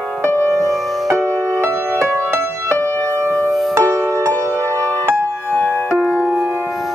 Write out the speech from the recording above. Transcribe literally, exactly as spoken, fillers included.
(no speech)